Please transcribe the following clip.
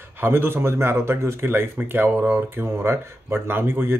हमें तो समझ में आ रहा था कि उसकी लाइफ में क्या हो रहा है और क्यों हो रहा है, बट नामी को ये